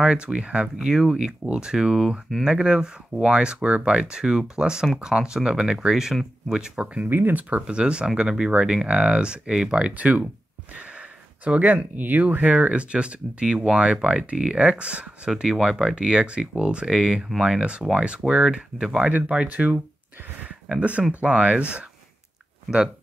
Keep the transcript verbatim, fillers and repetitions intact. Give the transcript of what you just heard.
We have u equal to negative y squared by two plus some constant of integration, which for convenience purposes I'm gonna be writing as a by two. So again, u here is just dy by dx. So dy by dx equals a minus y squared divided by two. And this implies that